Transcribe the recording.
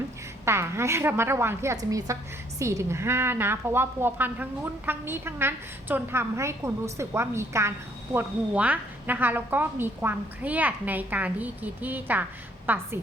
แต่ให้ระมัดระวังที่อาจจะมีสัก 4-5 นะ เพราะว่าพัวพันทั้งนู้นทั้งนี้ทั้งนั้น จนทำให้คุณรู้สึกว่ามีการปวดหัวนะคะ แล้วก็มีความเครียดในการที่คิดที่จะตัดสิน